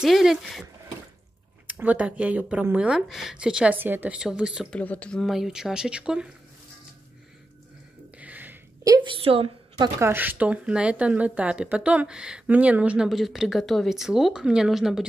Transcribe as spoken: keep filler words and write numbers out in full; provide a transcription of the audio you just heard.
Зелень. Вот так я ее промыла. Сейчас я это все высыплю вот в мою чашечку. И все пока что на этом этапе. Потом мне нужно будет приготовить лук, мне нужно будет